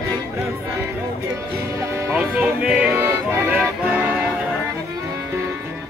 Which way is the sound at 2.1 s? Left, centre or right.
Centre.